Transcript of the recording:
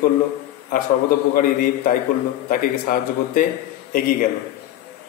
করলো, আর সর্বদা উপকারী রিপ তাই করলো, তাকে সাহায্য করতে এগিয়ে গেল।